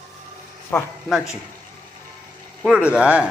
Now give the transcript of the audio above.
பா என்னாச்சு? குளிருதா?